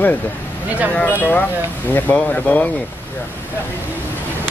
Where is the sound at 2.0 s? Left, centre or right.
Centre.